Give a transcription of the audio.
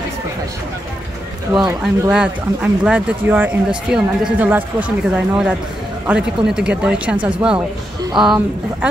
This profession. Well, I'm glad. I'm glad that you are in this film. And this is the last question because I know that other people need to get their chance as well.